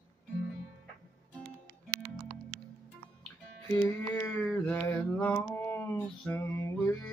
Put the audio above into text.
Hear that lonesome